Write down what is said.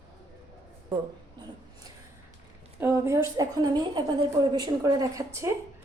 তো ভিউয়ার্স, এখন আমি আপনাদের পরিবেশন করে দেখাচ্ছি।